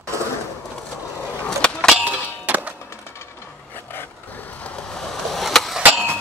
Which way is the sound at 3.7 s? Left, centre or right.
Left.